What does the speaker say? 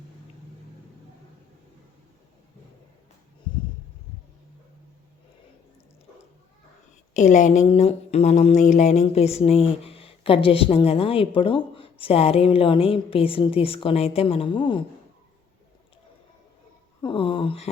ఈ లైనింగ్ను మనం ఈ లైనింగ్ పీస్ని కట్ చేసినాం కదా, ఇప్పుడు శారీలోని పీస్ని తీసుకొని అయితే మనము.